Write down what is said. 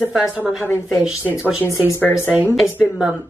The first time I'm having fish since watching Seaspiracy. It's been months.